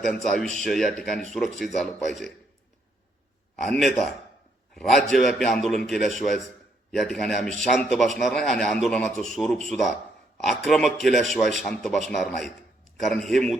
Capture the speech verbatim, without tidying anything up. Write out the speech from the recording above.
त्यांचं आयुष्य या ठिकाणी सुरक्षित झालं पाहिजे. अन्यथा राज्यव्यापी आंदोलन केल्याशिवाय या ठिकाणी आम्ही शांत बसणार नाही आणि आंदोलनाचं स्वरूप सुद्धा आक्रमक केल्याशिवाय शांत बसणार नाहीत. कारण हे मुद्दे.